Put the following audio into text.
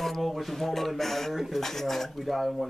Normal, which it won't really matter because, you know, we die in one.